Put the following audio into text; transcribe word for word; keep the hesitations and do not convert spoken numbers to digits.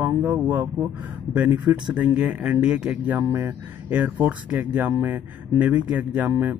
वो आपको बेनिफिट्स देंगे N D A के एग्ज़ाम में, एयरफोर्स के एग्ज़ाम में, नेवी के एग्ज़ाम में।